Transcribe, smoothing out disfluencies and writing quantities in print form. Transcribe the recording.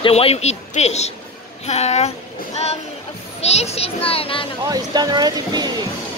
Then why you eat fish? Huh? A fish is not an animal. Oh, it's done already, fish.